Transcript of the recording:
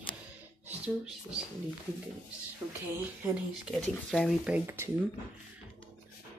Storm's sleeping, guys. Okay, and he's getting very big too.